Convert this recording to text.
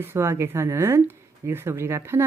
수학에서는 이것을 우리가